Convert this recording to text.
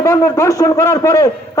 ধর্ষণ করার পরে।